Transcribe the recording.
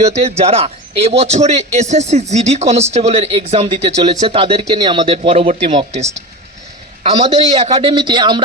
যারা এবছরে SSC GD কনস্টেবলের এক্সাম দিতে চলেছে তাদেরকে নিয়ে আমাদের পরবর্তী মক টেস্ট। আমাদের এই একাডেমিতে আমরা।